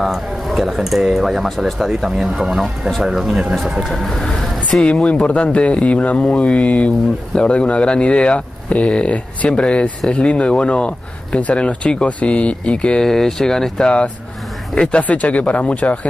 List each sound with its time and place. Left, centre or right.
0.0 s speech: centre
4.7 s a man's voice: centre